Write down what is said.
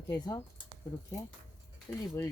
이렇게 해서 이렇게 클립을.